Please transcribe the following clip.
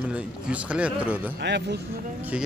200 qilyapti turadi.